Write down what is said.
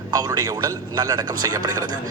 அவருடைய உடல் நல்லடக்கம் செய்யப்படுகிறது.